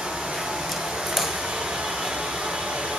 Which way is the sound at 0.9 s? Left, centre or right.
Centre.